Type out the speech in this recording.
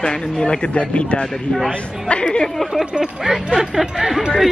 Abandoned me like the deadbeat dad that he is.